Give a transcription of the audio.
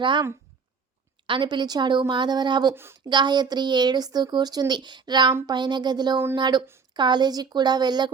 రామ్ అని పిలిచాడు మాధవరావు. గాయత్రి ఏడుస్తూ కూర్చుంది. రామ్ పైన గదిలో ఉన్నాడు. కాలేజీకి కూడా.